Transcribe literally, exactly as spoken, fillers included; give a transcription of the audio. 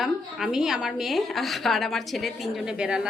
আমি, আমার মেয়ে আর আমার ছেলে তিনজনে বেড়ালাম।